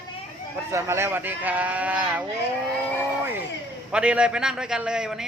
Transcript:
คนสวยมาแล้วสวัสดีค่ะ โอ้ยพอดีเลยไปนั่งด้วยกันเลยวันนี้